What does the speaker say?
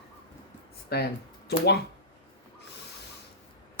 Stand จัว